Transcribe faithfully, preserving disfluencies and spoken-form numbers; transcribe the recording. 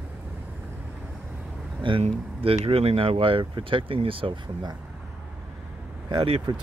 And there's really no way of protecting yourself from that. How do you protect